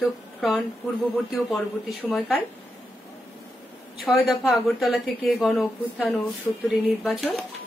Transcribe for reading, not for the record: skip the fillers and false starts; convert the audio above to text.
Front পূর্ববর্তী ও পরবর্তী সময়কাল, 6 দফা আগরতলা থেকে গণ অভ্যুত্থান ও 70 নির্বাচন।